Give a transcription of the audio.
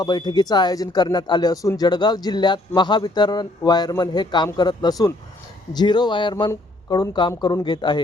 बैठकीचं आयोजन करण्यात आले असून जळगाव जिल्ह्यात महावितरण वायरमन हे काम करत नसून झिरो वायरमन कडून काम करून घेत आहे.